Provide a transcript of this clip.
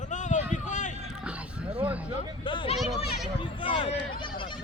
Вбігай! Ай-яй. Дай! Вбігай!